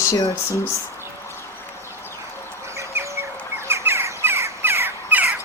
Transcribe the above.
Yaşıyorsunuz.